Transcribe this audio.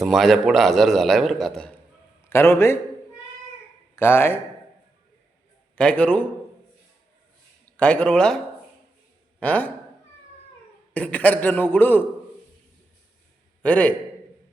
तर माझ्या पुढं आजार झाला आहे बरं का आता. काय रे बाबे, काय काय करू, काय करू बाळा? हां, कार्टन उघडू रे.